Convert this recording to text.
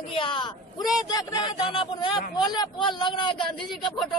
गया। पूरे देख रहे हैं दानापुर में पोले पोल लग रहा है, गांधी जी का फोटो।